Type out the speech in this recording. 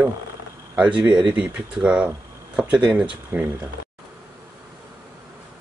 RGB LED effect가 탑재되어 있는 제품입니다.